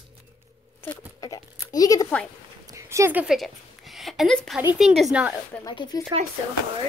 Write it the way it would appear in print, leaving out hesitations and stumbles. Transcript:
It's like, okay, you get the point. She has good fidgets. And this putty thing does not open. Like, if you try so hard.